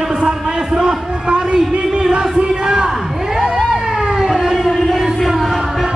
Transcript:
Besar Maestro Tari Mimi Rasida. Penari dari Indonesia.